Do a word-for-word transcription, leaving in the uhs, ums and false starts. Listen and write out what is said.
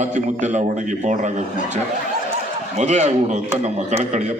ಮುತ್ತೆಲ್ಲ ಒಣಗಿ ಪೌಡರ್ ಆಗೋಕ್ ಮುಂಚೆ ಮದುವೆ ಆಗ್ಬಿಡು ಅಂತ ನಮ್ಮ ಕಳಕಳಿಯ.